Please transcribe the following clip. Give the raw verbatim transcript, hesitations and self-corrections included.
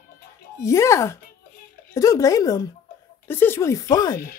Yeah, I don't blame them. This is really fun.